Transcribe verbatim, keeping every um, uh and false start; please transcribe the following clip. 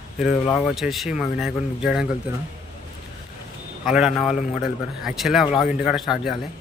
ఈరోజు వ్లాగ్ వచ్చేసి మా వినాయకుడిని బుక్ చేయడానికి వెళ్తున్నాం. ఆల్రెడీ అన్న వాళ్ళు మూడు వెళ్ళిపోయారు. యాక్చువల్లీ ఆ వ్లాగ్ ఇంటికాడ స్టార్ట్ చేయాలి.